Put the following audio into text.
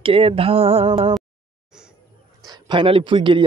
के धाम। फाइनली पुगि गेलियै।